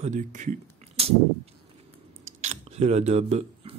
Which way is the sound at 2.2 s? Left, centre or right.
Right.